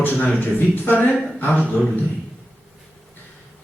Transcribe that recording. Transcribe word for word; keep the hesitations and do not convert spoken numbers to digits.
Починаючи від тварин аж до людей.